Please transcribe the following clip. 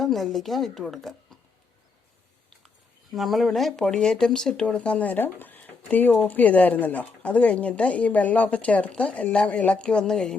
നെല്ലിക്ക ഇട്ട് കൊടുക്കാം. നമ്മളിവിടെ പൊടി ഐറ്റംസ് ഇട്ട് കൊടുക്കാൻ നേരം തീ ഓഫ് ചെയ്തായിരുന്നല്ലോ. അത് കഴിഞ്ഞിട്ട് ഈ വെള്ളമൊക്കെ ചേർത്ത് എല്ലാം ഇളക്കി വന്ന് കഴിയുമ്പോൾ.